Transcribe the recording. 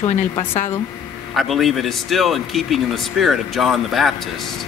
En el pasado. I believe it is still in keeping in the spirit of John the Baptist.